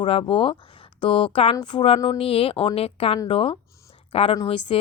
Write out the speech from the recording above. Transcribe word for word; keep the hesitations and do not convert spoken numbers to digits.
ফুরাবো। তো কান ফুরানো নিয়ে অনেক কাণ্ড, কারণ হইছে।